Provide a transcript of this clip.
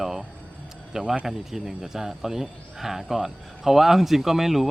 เดี๋ยวว่ากันอีกทีหนึ่งเดี๋ยวจะตอนนี้หาก่อน เพราะว่าเอาจริงๆก็ไม่รู้